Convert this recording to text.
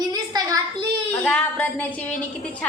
नुसतं घातली. बघा, प्रज्ञाची वेणी किती छान.